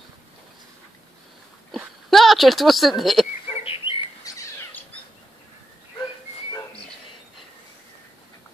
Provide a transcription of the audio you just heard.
No, c'è il tuo sedere.